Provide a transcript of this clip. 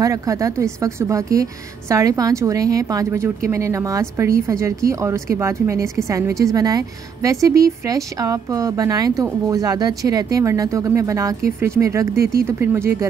रखा था। तो इस वक्त सुबह के 5:30 हो रहे हैं। 5 बजे उठ के मैंने नमाज़ पढ़ी फजर की और उसके बाद फिर मैंने इसके सैंडविचेस बनाए। वैसे भी फ़्रेश आप बनाएं तो वो ज़्यादा अच्छे रहते हैं, वरना तो अगर मैं बना के फ्रिज में रख देती तो फिर मुझे।